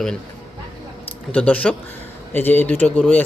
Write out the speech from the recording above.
তো দর্শক, এই যে এই দুটো গরু।